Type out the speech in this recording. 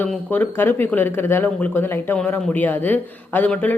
உங்கள் கருப்பைக்குள்ளே இருக்கிறதால உங்களுக்கு வந்து லைட்டாக உணர முடியாது. அது மட்டும் இல்லை.